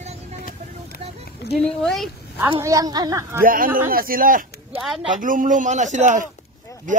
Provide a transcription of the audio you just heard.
Dili oy. Ang iyang anak. Biyaan na sila. Biyaan na. Paglumlum ana sila.